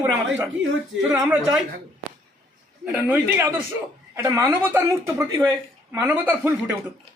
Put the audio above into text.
আমাদের। সুতরাং আমরা চাই একটা নৈতিক আদর্শ, একটা মানবতার মূর্ত প্রতীক হয়ে মানবতার ফুল ফুটে উঠুক।